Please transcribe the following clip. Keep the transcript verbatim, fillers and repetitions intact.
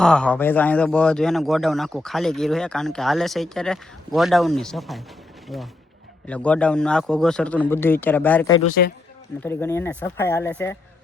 હા હા ભાઈ, તો અહીંયા તો બધું એને ગોડાઉન આખું ખાલી કર્યું છે, કારણ કે હાલે છે અત્યારે ગોડાઉનની સફાઈ. જો, એટલે ગોડાઉનનું આખું ગોસરતું બધું અત્યારે બહાર કાઢ્યું છે અને થોડી ઘણી એને સફાઈ હાલે છે.